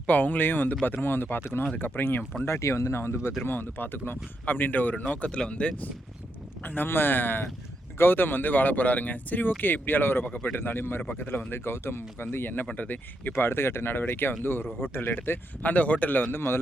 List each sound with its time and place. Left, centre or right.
0.1 s speech: left
3.0 s speech: left
3.4 s speech: left
4.5 s speech: left
5.0 s speech: left
6.7 s speech: left
11.2 s speech: left
12.7 s speech: left
13.3 s speech: left
14.4 s speech: left
14.9 s speech: left
15.6 s speech: left
16.3 s a man's voice: left